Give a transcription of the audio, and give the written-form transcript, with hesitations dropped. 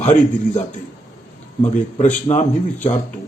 उभारी दिली जाते. मग एक प्रश्न आम्ही विचारतो.